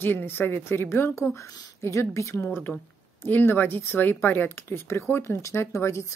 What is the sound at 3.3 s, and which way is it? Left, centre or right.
A woman's voice, left.